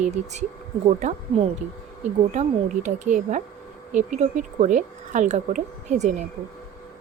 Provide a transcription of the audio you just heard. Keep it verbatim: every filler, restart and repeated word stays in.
দিয়ে দিচ্ছি গোটা মৌরি। এই গোটা মৌরিটাকে এবার এপিট ওপিট করে হালকা করে ভেজে নেব।